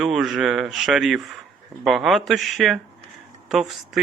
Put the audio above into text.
Дуже шарів багато ще товстих.